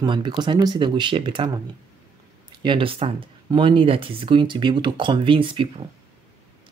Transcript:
Money, because I know say they go share better money. You understand? Money that is going to be able to convince people.